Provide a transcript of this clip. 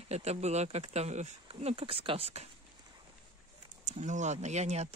Это было как-то, ну, как сказка. Ну ладно, я не о том.